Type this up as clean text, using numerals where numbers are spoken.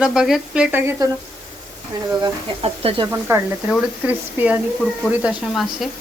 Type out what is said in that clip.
डबा घेत, प्लेटा घेतो ना. आणि बघा, हे आत्ताचे पण काढले तर एवढे क्रिस्पी आणि कुरकुरीत असे मासे.